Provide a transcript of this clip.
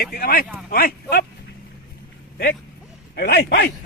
เอาไปเอาไปอ๊บ เอก ไปไปไป